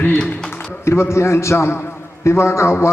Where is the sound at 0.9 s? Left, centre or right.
Left.